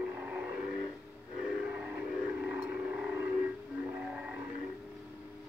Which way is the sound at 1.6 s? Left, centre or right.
Centre.